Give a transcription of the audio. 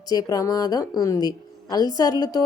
వచ్చే ప్రమాదం ఉంది. అల్సర్లతో.